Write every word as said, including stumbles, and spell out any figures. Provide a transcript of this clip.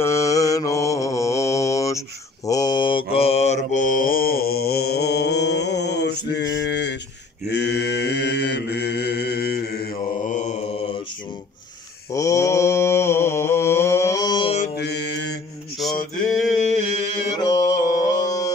Ο καρπός της κοιλίας σου, ότι σωτήρα.